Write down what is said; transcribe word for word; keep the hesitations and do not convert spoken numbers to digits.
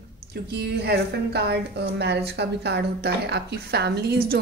क्योंकि hierophant card marriage का भी कार्ड होता है। आपकी फैमिलीज जो।